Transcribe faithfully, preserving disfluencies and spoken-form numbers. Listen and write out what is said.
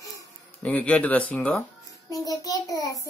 நீங்க கேட்டு ரசிங்கோ. நீங்க கேட்டு ரசி.